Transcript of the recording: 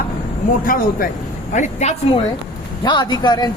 मोठाळ होत आहे आणि त्याचमुळे ह्या अधिकाऱ्यांची.